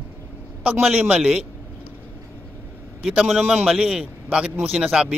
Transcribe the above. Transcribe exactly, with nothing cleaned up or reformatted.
Pag mali-mali, kita mo namang mali eh. Bakit mo sinasabi?